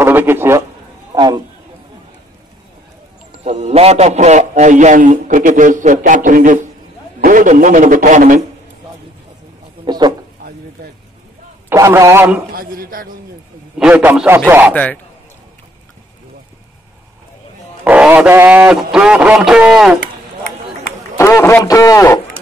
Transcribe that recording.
The wickets here, and it's a lot of young cricketers capturing this golden moment of the tournament. It's a camera on. Here comes Aswar. Oh, that's 2 from 2. 2 from 2.